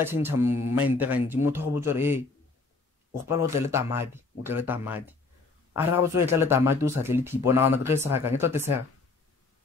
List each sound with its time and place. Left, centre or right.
0.0 s speech: centre
3.4 s speech: centre
6.1 s speech: centre